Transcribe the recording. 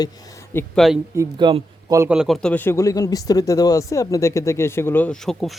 ইকফা, ইদগাম, কলকলা করতে হবে, সেগুলো এখন বিস্তারিত দেওয়া আছে। আপনি দেখে দেখে সেগুলো খুব।